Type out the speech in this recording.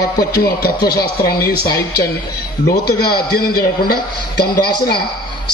పశ్చిమ తత్వశాస్త్రాన్ని, సాహిత్యాన్ని లోతుగా అధ్యయనం చేయకుండా తను రాసిన